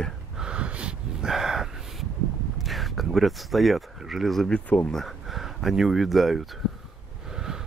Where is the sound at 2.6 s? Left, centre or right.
Centre.